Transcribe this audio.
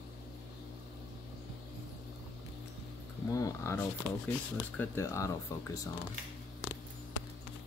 Come on, autofocus. Let's cut the autofocus on.